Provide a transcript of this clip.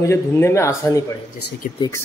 मुझे ढूंढने में आसानी पड़े, जैसे कि देख।